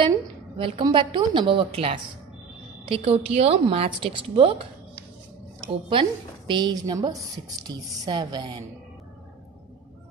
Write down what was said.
Welcome back to Numberwork class. Take out your maths textbook. Open page number 67.